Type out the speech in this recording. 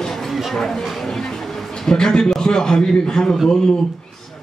فكاتب لاخويا وحبيبي محمد بقول له.